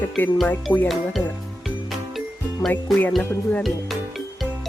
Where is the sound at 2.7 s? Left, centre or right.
Left.